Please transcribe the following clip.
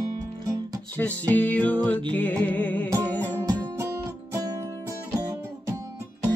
To see you again.